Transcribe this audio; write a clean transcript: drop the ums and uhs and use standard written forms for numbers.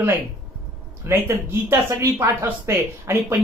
नाही, नाहीतर गीता सगळी पाठ असते आणि.